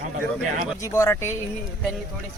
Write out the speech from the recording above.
जी बोराटे ही त्यांनी थोडेसे.